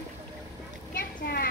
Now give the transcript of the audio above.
キャッチャー。